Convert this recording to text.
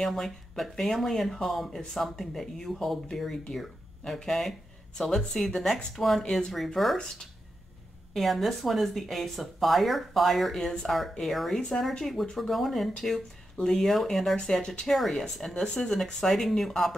Family, but family and home is something that you hold very dear, okay? So let's see, the next one is reversed, and this one is the Ace of Fire. Fire is our Aries energy, which we're going into, Leo and our Sagittarius. And this is an exciting new